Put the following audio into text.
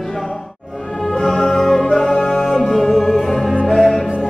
Round the moon and